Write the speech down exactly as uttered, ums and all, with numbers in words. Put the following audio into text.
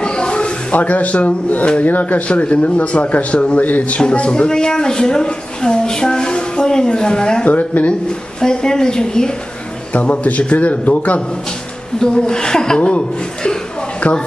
Arkadaşların, e, yeni arkadaşlar edindin. Nasıl arkadaşlarınla iletişimin nasıldı? Arkadaşlarımla iyi anlaşıyorum. Ee, şu an oyun oynuyoruz onlara. Öğretmenin? Öğretmenim de çok iyi. Tamam, teşekkür ederim. Doğukan. Doğu. Doğu. Kan.